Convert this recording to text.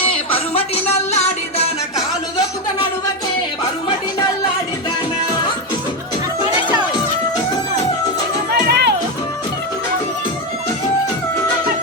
పరుమటి నల్లాడి దాన, కాలు దొక్కుత నడువకే పరుమటి నల్లాడి దాన.